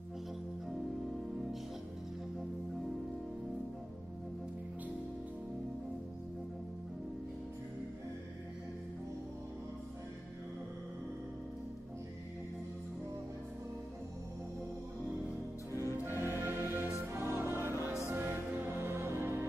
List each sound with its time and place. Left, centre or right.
15.7 s music: left
16.1 s music: right